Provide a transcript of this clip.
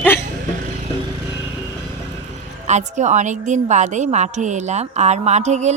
আজকে অনেক দিন বাদেই মাঠে এলাম, আর মাঠে গেলে।